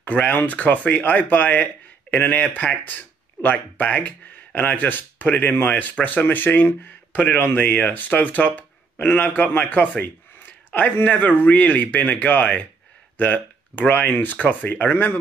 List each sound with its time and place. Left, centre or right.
0.3 s speech: left